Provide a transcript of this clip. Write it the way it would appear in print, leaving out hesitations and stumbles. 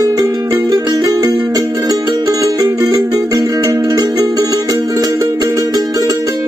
(no speech)